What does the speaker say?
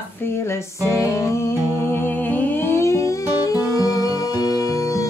Feel the same.